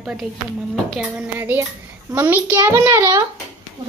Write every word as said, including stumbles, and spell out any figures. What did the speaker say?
पर देखिए मम्मी क्या बना रही है। मम्मी क्या बना रहे हो?